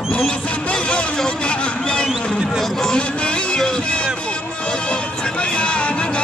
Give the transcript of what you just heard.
Par moom jom, par moom fulla, par moom fit.